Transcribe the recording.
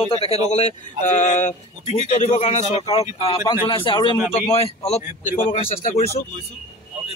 তেখেতসকলে গুৰুত্ব দিবৰ কাৰণে চৰকাৰক আহ্বান জনাইছে। আৰু এই মুহূৰ্তত মই অলপ দেখুৱাবৰ কাৰণে চেষ্টা কৰিছোঁ।